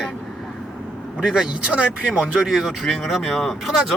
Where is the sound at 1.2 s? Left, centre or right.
Centre.